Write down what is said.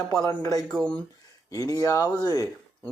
பலன் கிடைக்கும்? இனியாவது.